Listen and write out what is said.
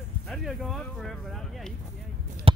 I was gonna go up for it, but yeah, you can.